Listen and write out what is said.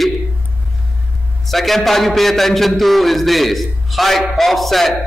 Second part you pay attention to is this height offset.